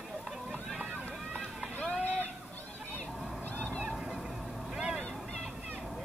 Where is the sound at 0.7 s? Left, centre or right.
Right.